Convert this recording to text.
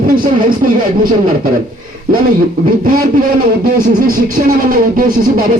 Elphinstone ಹೈಸ್ಕೂಲ್ಗೆ admission ಮಾಡ್ತಾರೆ. ನನ್ನ ವಿದ್ಯಾರ್ಥಿಗಳನ್ನು ಉದ್ದೇಶಿಸಿ, ಶಿಕ್ಷಣವನ್ನು ಉದ್ದೇಶಿಸಿ ಬಾಬಾ.